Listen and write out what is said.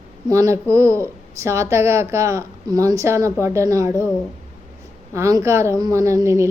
మనకు చాతగాక మంచాన పడ్డనాడు అహంకారం మనల్ని.